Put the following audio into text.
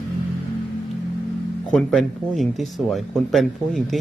คุณเป็นผู้หญิงที่สวย คุณเป็นผู้หญิงที่